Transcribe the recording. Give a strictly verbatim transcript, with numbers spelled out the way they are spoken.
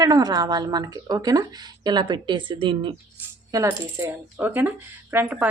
రావాలి మనకి, ఓకేనా? ఇలా పెట్టేసి దీన్ని ఇలా తీసేయాలి, ఓకేనా? ఫ్రంట్.